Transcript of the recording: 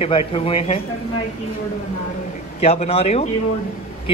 बैठे हुए हैं। सर मैं कीबोर्ड बना रहा हूँ। क्या बना रहे हो? कीबोर्ड।